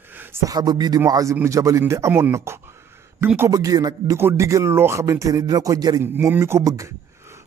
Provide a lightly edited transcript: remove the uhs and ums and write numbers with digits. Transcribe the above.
Saxaaba bii di Muaz Ibnu Jabalin de amoon na ko. Bi mu ko bëggee nag di ko digal loo xamante ne dina ko jariñ moom mi ko bëgg.